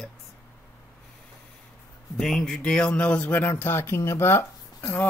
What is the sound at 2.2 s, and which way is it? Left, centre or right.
Speech, centre.